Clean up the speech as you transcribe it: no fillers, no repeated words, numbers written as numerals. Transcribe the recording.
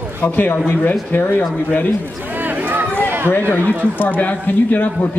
Okay, are we ready? Terry, are we ready? Greg, are you too far back? Can you get up where